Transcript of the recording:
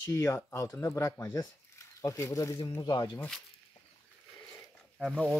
Çiğ altında bırakmayacağız. Bakın bu da bizim muz ağacımız. Ama.